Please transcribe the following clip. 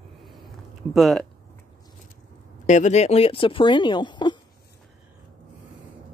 But evidently it's a perennial.